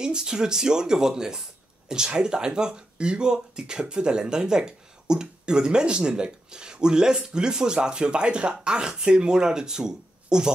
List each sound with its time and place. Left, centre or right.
0.0 s speech: centre